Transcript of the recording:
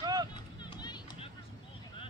Go.